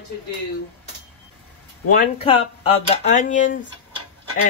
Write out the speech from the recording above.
To do 1 cup of the onions.